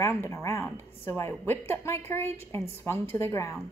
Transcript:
Around and around. So I whipped up my courage and swung to the ground.